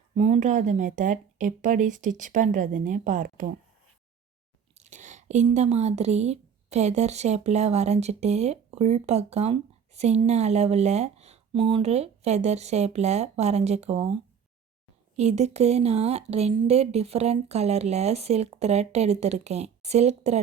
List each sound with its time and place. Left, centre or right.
0.2 s speech: right
4.7 s speech: right
15.1 s speech: right